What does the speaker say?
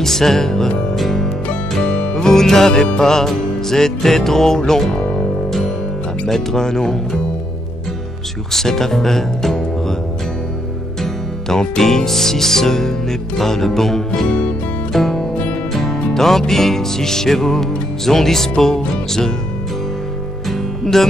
Vous n'avez pas été trop long à mettre un nom sur cette affaire. Tant pis si ce n'est pas le bon. Tant pis si chez vous on dispose de